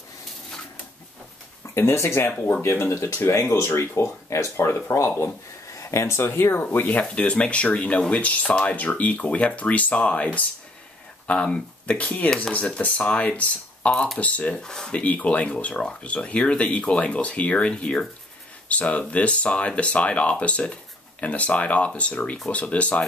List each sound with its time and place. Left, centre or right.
1.8 s speech: left
3.2 s speech: left
6.5 s speech: left
14.6 s speech: centre
14.9 s speech: left